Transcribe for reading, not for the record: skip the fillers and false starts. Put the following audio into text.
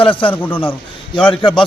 వస్తాయి అనుకుంటున్నారు. ఇవాళ ఇక్కడ బస్సు.